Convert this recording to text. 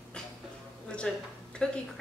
It's a cookie.